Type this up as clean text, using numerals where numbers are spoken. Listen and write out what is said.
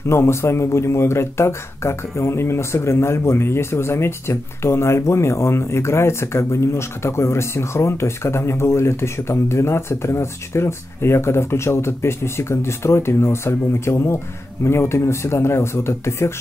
Но мы с вами будем его играть так, как он именно сыгран на альбоме. Если вы заметите, то на альбоме он играется как бы немножко такой в рассинхрон. То есть, когда мне было лет еще там 12, 13, 14, и я когда включал вот эту песню Seek and Destroy, именно с альбома Kill 'Em All, мне вот именно всегда нравился вот этот эффект,